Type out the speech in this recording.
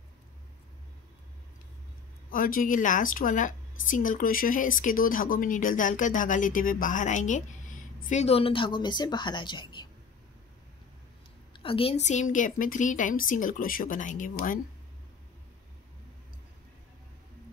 और जो ये लास्ट वाला सिंगल क्रोशियो है इसके दो धागों में नीडल डालकर धागा लेते हुए बाहर आएंगे, फिर दोनों धागों में से बाहर आ जाएंगे। Again same gap में 3 times single crochet बनाएंगे, 1।